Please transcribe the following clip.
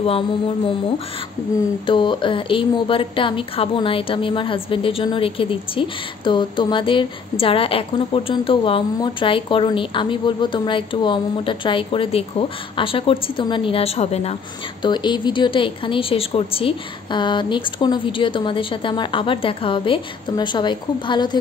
Wow মোমোর মোমো। তো এই মোবারকটা আমি খাবো না, এটা আমি আমার হাজব্যান্ডের জন্য রেখে দিচ্ছি। তো তোমাদের যারা এখনও পর্যন্ত ওয়াও মোমো ট্রাই করোনি, আমি বলবো তোমরা একটু ওয়াও মোমোটা ট্রাই করে দেখো, আশা করছি তোমরা নিরাশ হবে না। তো এই ভিডিওটা এখানেই শেষ করছি। নেক্সট কোনো ভিডিও তোমাদের সাথে আমার আবার দেখা হবে। তোমরা সবাই খুব ভালো থেকো।